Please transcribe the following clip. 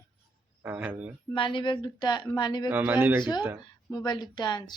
Helmet. Money bag দুটা, মানি বেগ। মানি বেগ দুটা। Mobile দুটা আনছো।